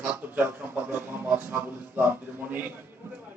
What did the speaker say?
ছাত্র বিষয়ক সম্পাদক মোহাম্মদ শাহাবুল ইসলাম তিরমণি।